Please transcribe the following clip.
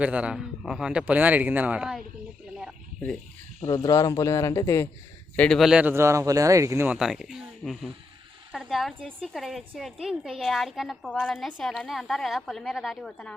పెడతారా? ఓహో, అంటే పొలిమేర ఇడికింది అనమాట. ఇడికింది పొలిమేర. ఇది రుద్రవరం పొలిమేర అంటే ఇది రెడ్డిపల్లి రుద్రవరం పొలిమేర ఇడికింది మొత్తానికి. ఇక్కడ దేవర చేసి ఇక్కడ తెచ్చి పెట్టి ఇంకా ఆడికన్నా పోవాలన్నా చేయాలని అంటారు కదా, పొలిమేర దాటి పోతున్నాం.